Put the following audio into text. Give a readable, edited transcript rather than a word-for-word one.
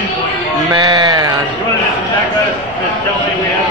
Man.